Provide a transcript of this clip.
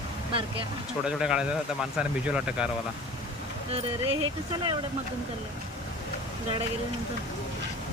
बारक्या. छोट्या छोट्या गाड्या, आता माणसाने भिजवलं वाटतं कारवाला. अरे रे, हे कशाला एवढ्या मधून चाललंय गाड्या गेल्यानंतर?